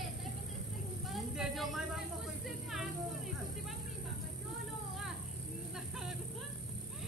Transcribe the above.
Inde jo mai bammo, ikuti aku, ikuti bammi, Mama jolo, ah.